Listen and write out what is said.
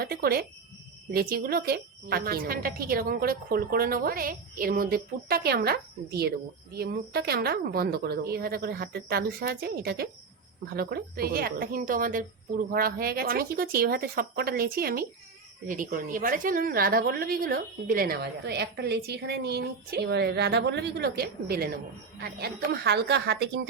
হাতে করে লেচিগুলোকে পাকিয়ে মাঝখানটা ঠিক এরকম করে খোল করে নেবো। এর মধ্যে পুরটাকে আমরা দিয়ে দেবো, দিয়ে মুখটাকে আমরা বন্ধ করে দেবো। এই হাতে করে হাতের তালুর সাহায্যে এটাকে ভালো করে। তো এই যে একটা কিন্তু আমাদের পুর ভরা হয়ে গেছে। আমি কি করছি, এই হাতে সবকটা লেচি আমি রেডি করে নিই। এবারে চলুন রাধা বল্লভীগুলো বেলে নেওয়া যাক। তো একটা লেচি এখানে নিয়ে নিচ্ছি, এবারে রাধা বল্লভীগুলোকে বেলে নেবো। আর একদম হালকা হাতে কিন্তু।